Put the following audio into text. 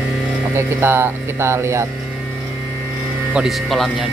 Oke, kita lihat kondisi kolamnya.